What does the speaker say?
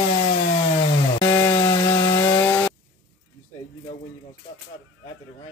You say you know when you're gonna stop after the rain.